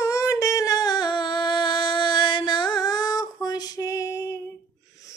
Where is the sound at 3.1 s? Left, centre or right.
Left.